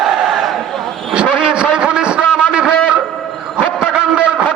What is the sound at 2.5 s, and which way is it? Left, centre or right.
Music, right.